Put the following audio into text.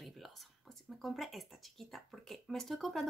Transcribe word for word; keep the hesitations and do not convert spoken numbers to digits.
Blossom. Pues me compré esta chiquita porque me estoy comprando.